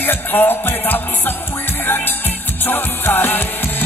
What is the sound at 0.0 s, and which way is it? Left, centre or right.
Music, left.